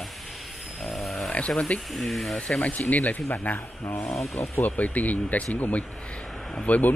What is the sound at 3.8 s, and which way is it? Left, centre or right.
Speech, left.